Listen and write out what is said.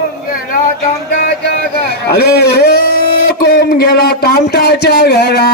अरे यो कोंब गेला तामटाच्या घरा.